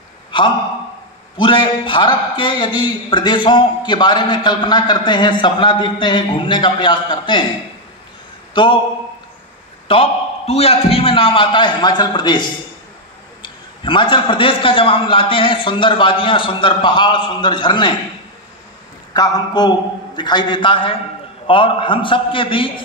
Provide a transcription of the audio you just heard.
हम पूरे भारत के यदि प्रदेशों के बारे में कल्पना करते हैं, सपना देखते हैं, घूमने का प्रयास करते हैं, तो टॉप 2 या 3 में नाम आता है हिमाचल प्रदेश। हिमाचल प्रदेश का जब हम लाते हैं, सुंदर वादियाँ, सुंदर पहाड़, सुंदर झरने का हमको दिखाई देता है और हम सब के बीच।